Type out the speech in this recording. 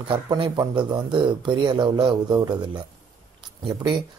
கற்பனை பண்ணுறது வந்து பெரிய அளவில் உதவுறதில்லை. எப்படி?